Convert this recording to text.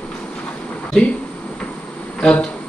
At.